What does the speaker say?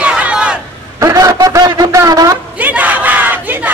Durga प्रसाई जिन्दाबाद।